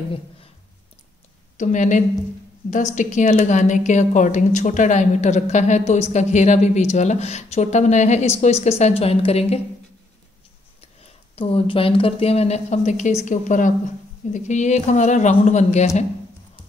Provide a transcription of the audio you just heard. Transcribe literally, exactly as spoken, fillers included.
तो मैंने दस टिक्कियाँ लगाने के अकॉर्डिंग छोटा डायमीटर रखा है, तो इसका घेरा भी बीच वाला छोटा बनाया है। इसको इसके साथ ज्वाइन करेंगे, तो ज्वाइन कर दिया मैंने। अब देखिए इसके ऊपर आप देखिए ये एक हमारा राउंड बन गया है।